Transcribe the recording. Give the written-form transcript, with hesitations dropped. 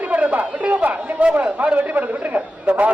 வெற்றி பெற்றப்பா, விட்டுருங்கப்பா, இங்க போக கூடாது. மாடு வெற்றி பெற்றது, விட்டுருங்க. இந்த மாடு.